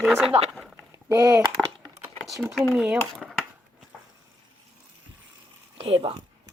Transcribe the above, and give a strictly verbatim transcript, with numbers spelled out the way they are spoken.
되겠습니다. 네, 진품이에요. 대박.